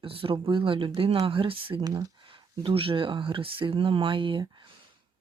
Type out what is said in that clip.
Зробила людина агресивна, дуже агресивна, має.